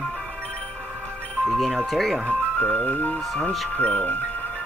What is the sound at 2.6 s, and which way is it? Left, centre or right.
Speech, left.